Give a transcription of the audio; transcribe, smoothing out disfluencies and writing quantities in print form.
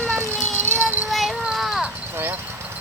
มันมีเลือดด้วยพ่อ ไหนอะ